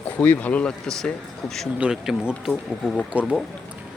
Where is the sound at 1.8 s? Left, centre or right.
Centre.